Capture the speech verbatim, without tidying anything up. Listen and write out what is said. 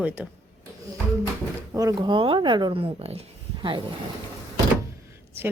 ওই তো ওর ঘর আর ওর মোবাইল। হায় রে হায়।